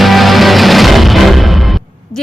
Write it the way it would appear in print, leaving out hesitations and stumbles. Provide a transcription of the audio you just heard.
(no speech)